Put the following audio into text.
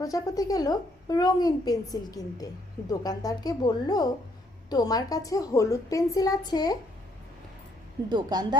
প্রজাপতি গেল রঙিন পেন্সিল কিনতে। দোকানদারকে বলল, তোমার কাছে হলুদ পেন্সিল আছে? দোকানদার।